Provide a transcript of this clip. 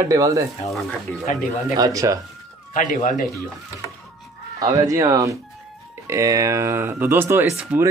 खड्डे बलदे। हाँ, खड्डे बलदे। अच्छा। खड्डे बलदे तियो। अब जी हाँ, तो दोस्तों, इस पूरे।